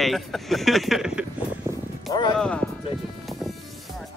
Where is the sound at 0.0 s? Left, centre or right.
Centre.